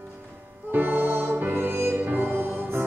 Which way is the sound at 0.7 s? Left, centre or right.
Right.